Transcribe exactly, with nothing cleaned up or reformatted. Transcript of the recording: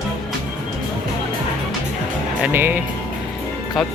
อันนี้เขา